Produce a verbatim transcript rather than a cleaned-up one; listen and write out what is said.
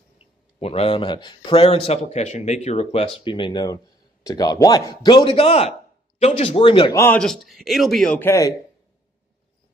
Went right out of my head. Prayer and supplication, make your requests be made known to God. Why? Go to God. Don't just worry and be like, oh, just, it'll be okay.